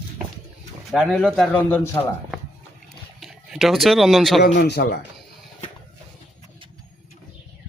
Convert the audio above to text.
ডান হইলো তার রন্ধনশালা। এটা হচ্ছে রন্ধনশালা। রন্ধনশালা।